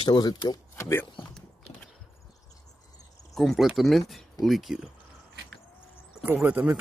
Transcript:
Este é o azeite dele. Completamente líquido. Completamente.